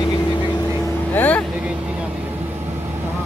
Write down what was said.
हैं?